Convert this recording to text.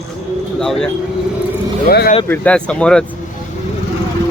जाऊया. हे बघा काय फिरताय समोरच.